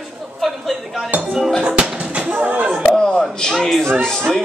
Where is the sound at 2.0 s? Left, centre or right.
Right.